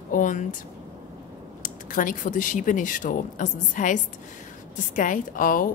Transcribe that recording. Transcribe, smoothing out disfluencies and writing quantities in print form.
Und der König von der Scheiben ist da. Also das heisst, das geht auch.